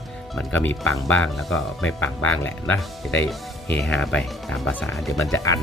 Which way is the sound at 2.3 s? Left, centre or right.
Centre.